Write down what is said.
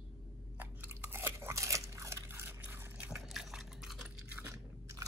(no speech)